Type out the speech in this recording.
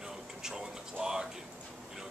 Controlling the clock and,